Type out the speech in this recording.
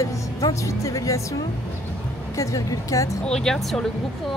28 évaluations, 4,4. On regarde sur le Groupon.